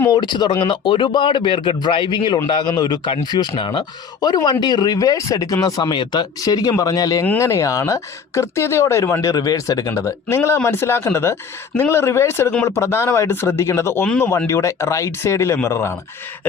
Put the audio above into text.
ഓടിച്ചു തുടങ്ങുന്ന ഒരുപാട് പേർക്ക് ഡ്രൈവിങ്ങിൽ ഉണ്ടാകുന്ന ഒരു കൺഫ്യൂഷനാണ് ഒരു വണ്ടി റിവേഴ്സ് എടുക്കുന്ന സമയത്ത് ശരിക്കും പറഞ്ഞാൽ എങ്ങനെയാണ് കൃത്യതയോടെ ഒരു വണ്ടി റിവേഴ്സ് എടുക്കേണ്ടത്. നിങ്ങൾ മനസ്സിലാക്കേണ്ടത്, നിങ്ങൾ റിവേഴ്സ് എടുക്കുമ്പോൾ പ്രധാനമായിട്ട് ശ്രദ്ധിക്കേണ്ടത് ഒന്ന് വണ്ടിയുടെ റൈറ്റ് സൈഡിലെ മിററാണ്.